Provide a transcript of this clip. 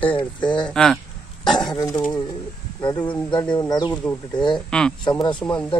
எடுத்து ரெண்டு நடு இந்தாண்டி நடு கொடுத்து விட்டுட்டு சமரசமா இந்த.